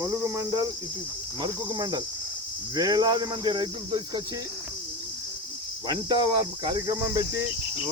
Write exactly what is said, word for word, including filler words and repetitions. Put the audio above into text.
ములుగు మండల్, ఇటు మర్కూక్ మండల్ వేలాది మంది రైతులు తీసుకొచ్చి వంట వార్పు కార్యక్రమం పెట్టి.